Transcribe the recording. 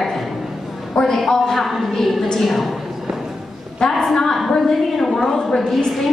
Or they all happen to be Latino. That's not, we're living in a world where these things